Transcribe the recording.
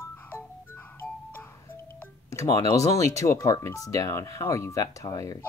Come on, it was only 2 apartments down. How are you that tired?